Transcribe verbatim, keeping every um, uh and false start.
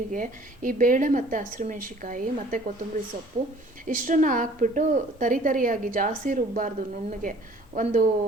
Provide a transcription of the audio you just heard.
ಈ ಬೇಳೆ ಮತ್ತು ಹಸಿರು ಮೆಣಸಿನ್ಕಾಯಿ ಮತ್ತು ಕೊತ್ತಂಬರಿ ಸೊಪ್ಪು ಇಷ್ಟನ್ನು ಹಾಕ್ಬಿಟ್ಟು ತರಿ ತರಿಯಾಗಿ, ಜಾಸ್ತಿ ರುಬ್ಬಾರ್ದು, ನುಣ್ಣಗೆ ಒಂದು.